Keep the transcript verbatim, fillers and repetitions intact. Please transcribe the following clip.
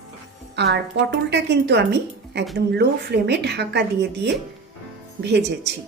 আর পটলটা কিন্তু আমি একদম লো ফ্লেমে ঢাকা দিয়ে দিয়ে ভেজেছি।